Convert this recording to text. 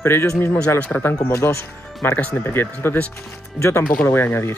Pero ellos mismos ya los tratan como dos marcas independientes. Entonces yo tampoco lo voy a añadir.